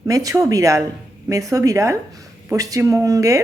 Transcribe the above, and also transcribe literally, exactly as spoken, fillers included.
মেছো বিড়াল। মেছো বিড়াল পশ্চিমবঙ্গের।